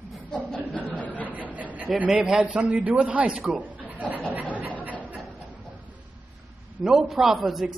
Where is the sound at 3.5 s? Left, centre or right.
Right.